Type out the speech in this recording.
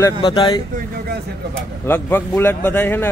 Bullet બધાય લગભગ bullet બધાય છે ને.